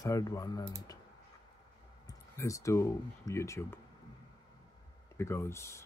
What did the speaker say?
Third one, and let's do YouTube, because.